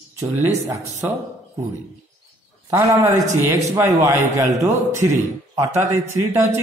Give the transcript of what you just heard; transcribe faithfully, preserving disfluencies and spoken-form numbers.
চল্লিশ, একশো কুড়ি। তাহলে আমরা দেখছি X by Y equal to three, অর্থাৎ এই থ্রিটা হচ্ছে।